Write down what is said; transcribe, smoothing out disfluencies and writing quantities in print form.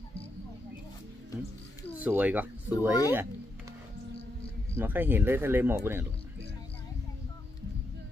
สวยก็สวยไง มาค่อยเห็นเลยทะเลหมอกเนี่ยลูก